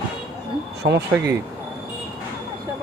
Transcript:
সমস্যা কি?